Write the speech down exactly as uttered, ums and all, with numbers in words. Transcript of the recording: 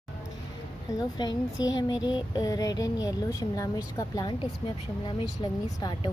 Hello friends, ये है मेरे red and yellow Shimla मिर्च का प्लांट। इसमें अब शिमला मिर्च लगनी स्टार्ट हो।